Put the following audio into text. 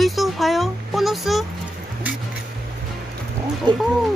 있어 봐요. 보너스. 오호.